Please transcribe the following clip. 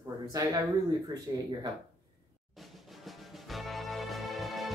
Supporters. I really appreciate your help.